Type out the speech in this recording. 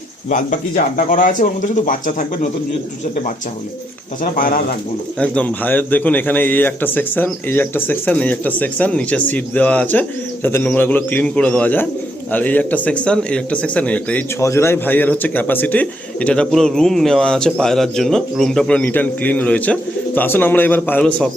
বাদ বাকি যে আড্ডা করা আছে ওর মধ্যে শুধু বাচ্চা থাকবে, নতুন দু চারটে বাচ্চা হলে, তাছাড়া পায়রা আর রাখবো না। একদম। ভাইয়ের দেখুন এখানে এই একটা সেকশন, এই একটা সেকশন, এই একটা সেকশন, নিচে সিট দেওয়া আছে যাতে নোংরাগুলো ক্লিন করে দেওয়া যায়। আর এই একটা সেকশন, এই একটা সেকশন, এই একটা, এই ছ জোড়াই ভাইয়ের হচ্ছে ক্যাপাসিটি। এটা একটা পুরো রুম নেওয়া আছে পায়রার জন্য, রুমটা পুরো neat and clean রয়েছে। তো আসুন আমরা এবার পায়রাগুলো শখ।